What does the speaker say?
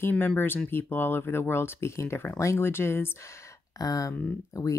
Team members and people all over the world speaking different languages. We